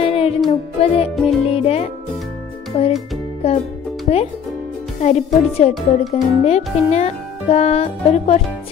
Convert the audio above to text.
ഞാനൊരു 30 മില്ലിയുടെ ഒരു കപ്പ് അരിപ്പൊടി ചേർത്ത് കൊടുക്കുന്നുണ്ട്. പിന്നെ ഒരു കുറച്ച്.